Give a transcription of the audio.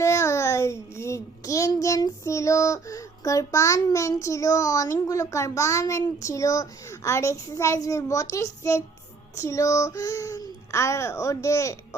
Game ছিল, compartment ছিল, অনেকগুলো কম্পার্টমেন্ট ছিল, আর এক্সারসাইজের বটের সেট ছিল, আর ওদের।